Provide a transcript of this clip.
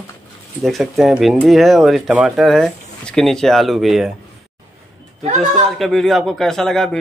देख सकते हैं भिंडी है और ये टमाटर है, इसके नीचे आलू भी है। तो दोस्तों आज का वीडियो आपको कैसा लगा?